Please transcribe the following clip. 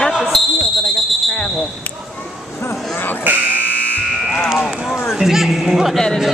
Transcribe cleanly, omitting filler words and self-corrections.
Got the steal, but I got the travel. We'll edit it.